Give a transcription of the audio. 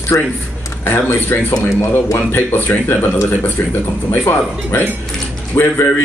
Strength. I have my strength from my mother, one type of strength, and I have another type of strength that comes from my father, right? We're very